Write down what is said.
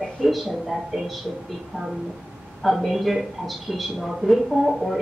Expectation that they should become a major educational vehicle or